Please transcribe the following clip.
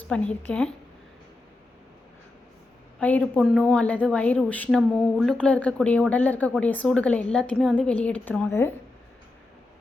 பண்ணியிருக்கேன். வயிறு புண்ணோ அல்லது வயிறு உஷ்ணமோ உள்ளுக்குள்ளே இருக்கக்கூடிய உடலில் இருக்கக்கூடிய சூடுகளை எல்லாத்தையுமே வந்து வெளியே எடுத்துரும் அது.